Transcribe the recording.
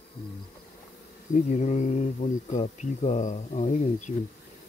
여기를 보니까 비가, 여기는 지금.